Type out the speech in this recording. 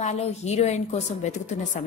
Heroine కోసం వెతుకుతున్న సమయం.